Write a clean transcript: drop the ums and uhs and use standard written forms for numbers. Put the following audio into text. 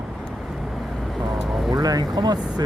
온라인 commerce.